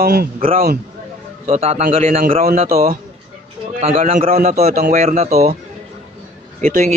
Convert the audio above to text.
Ground. So tatanggalin ng ground na to. Tanggal ng ground na to, itong wire na to. Ito yung